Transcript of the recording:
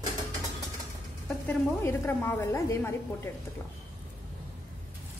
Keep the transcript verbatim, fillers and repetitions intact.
இப்போ திரும்பவும் இருக்கிற மாவெல்லாம் இதே மாதிரி போட்டு எடுத்துக்கலாம்.